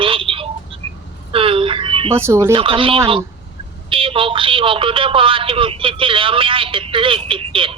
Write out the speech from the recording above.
นี้ บ่สู้เลขคำนวณ 46 46 ดูด้วย เพราะว่าที่แล้วแม่ให้ติดเลขติด 7